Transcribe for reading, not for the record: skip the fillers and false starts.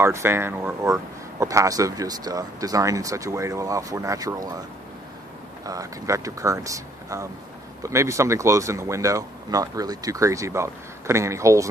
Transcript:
Fan or passive, just designed in such a way to allow for natural convective currents. But maybe something closed in the window. I'm not really too crazy about cutting any holes.